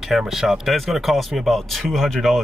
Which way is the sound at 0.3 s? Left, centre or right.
Centre.